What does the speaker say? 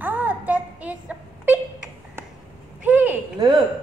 Ah, that is a pig. Pig. Look.